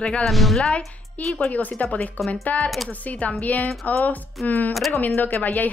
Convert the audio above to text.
Regálame un like y cualquier cosita podéis comentar. Eso sí, también os recomiendo que vayáis